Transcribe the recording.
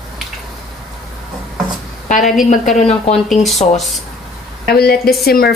Para din magkaroon ng konting sauce. I will let this simmer.